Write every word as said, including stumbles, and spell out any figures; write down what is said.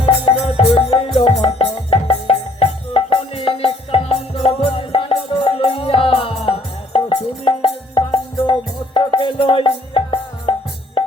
তুলিল মস্তকে। এত শুনি নিত্যানন্দ দধিভাণ্ড লইয়া। এত শুনি ভাণ্ড মস্তকে লইয়া।